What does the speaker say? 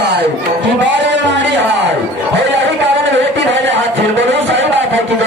कि बड़ बीमारी है और यही कारण बेटी भइले हाथिन। बोलू सही बात है कि?